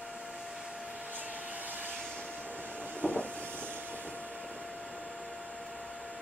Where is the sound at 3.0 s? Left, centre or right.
Right.